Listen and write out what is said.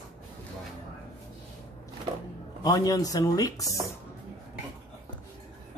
Onions and leeks.